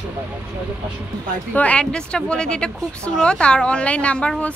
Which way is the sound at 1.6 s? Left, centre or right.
Centre.